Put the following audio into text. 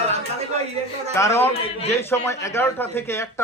কারণ যেই সময় 11টা থেকে 1টা।